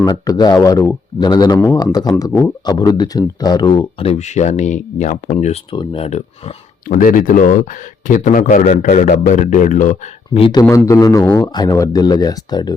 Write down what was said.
అన్నట్టుగా వారు దినదినము అంతకంతకు అభివృద్ధి చెందుతారు అనే విషయాన్ని జ్ఞాపకం చేస్తూ ఉన్నాడు. అదే రీతిలో కీర్తనకారుడు అంటాడు 72:7లో, నీతిమంతులను ఆయన వర్ధిల్లజేస్తాడు.